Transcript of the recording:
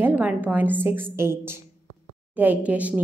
1.68. The equation.